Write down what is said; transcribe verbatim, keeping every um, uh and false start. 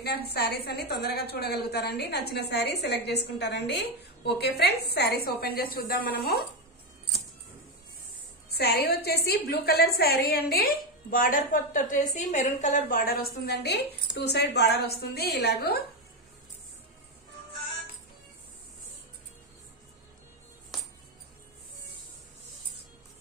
శారీస్ అన్ని తొందరగా చూడగలుగుతారండి. నచ్చిన శారీ సెలెక్ట్ చేసుకుంటారండి. Okay friends, saris open చేసి చూద్దాం మనము. శారీ వచ్చేసి బ్లూ కలర్ శారీ అండి. బార్డర్ వచ్చేసి maroon colour border వస్తుందండి. Two side border వస్తుంది ఇలాగూ.